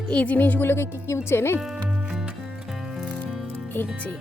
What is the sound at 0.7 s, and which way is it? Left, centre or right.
Speech, left.